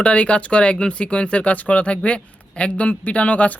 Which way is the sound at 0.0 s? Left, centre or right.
Centre.